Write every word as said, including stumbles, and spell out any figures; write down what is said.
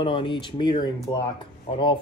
On each metering block on all.